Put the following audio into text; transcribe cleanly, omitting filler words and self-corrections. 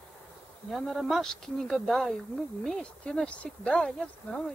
Я на ромашке не гадаю, мы вместе навсегда, я знаю.